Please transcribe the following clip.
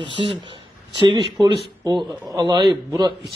Siz çevik polis o alayı bura.